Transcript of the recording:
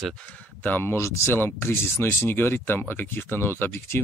Там, может, в целом кризис, но если не говорить там о каких-то, ну, вот, объективных.